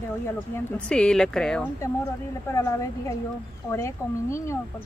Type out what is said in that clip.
Oía los vientos. Sí, le creo. Un temor horrible, pero a la vez dije yo, oré con mi niño.